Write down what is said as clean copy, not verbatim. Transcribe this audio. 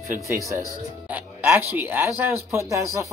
For the taste test. Actually, as I was putting that stuff